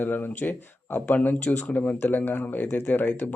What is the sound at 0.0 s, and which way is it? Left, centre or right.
Speech, left.